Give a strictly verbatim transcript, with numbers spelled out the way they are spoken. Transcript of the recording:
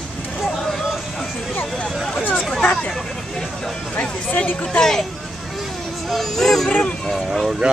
Hoćeš kod tate? Ajde, sedi kod tate. Brum, brum. Evo ga.